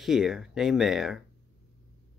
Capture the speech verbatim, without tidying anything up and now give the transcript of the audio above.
Here nae mair.